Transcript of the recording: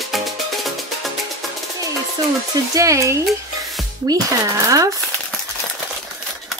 Okay, so today we have